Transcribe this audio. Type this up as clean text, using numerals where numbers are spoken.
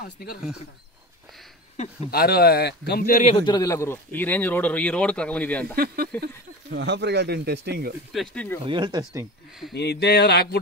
ಯಾರು ಕಂಪ್ನಿಯವರಿಗೆ ಗೊತ್ತಿರೋದಿಲ್ಲ ಗುರು, ಈ ರೇಂಜ್ ರೋಡ್, ಈ ರೋಡ್ ಕರ್ಕೊಂಡ್ಬಂದಿದ್ಯಾ ಅಂತ. Africa Twin testing, real testing. ನೀನು ಇದ್ದೇ ಯಾರು ಹಾಕ್ಬಿಟ್ಟು.